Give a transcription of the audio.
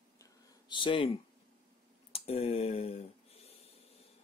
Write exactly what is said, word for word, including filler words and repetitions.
Same uh,